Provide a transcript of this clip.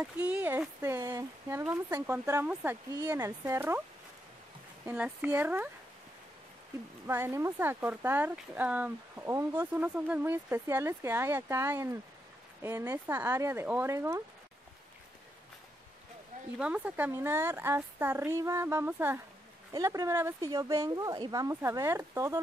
Aquí, ya nos encontramos aquí en el cerro, en la sierra. Y venimos a cortar hongos, unos hongos muy especiales que hay acá en esta área de Oregón. Y vamos a caminar hasta arriba, es la primera vez que yo vengo y vamos a ver todo.